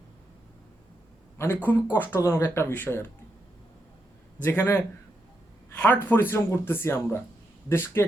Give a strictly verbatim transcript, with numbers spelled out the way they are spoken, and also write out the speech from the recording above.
মানে খুবই কষ্টজনক একটা বিষয় আর কি, যেখানে হার্ড পরিশ্রম করতেছি আমরা দেশকে।